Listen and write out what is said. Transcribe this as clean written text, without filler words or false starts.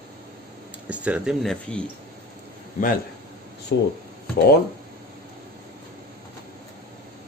استخدمنا فيه ملح salt.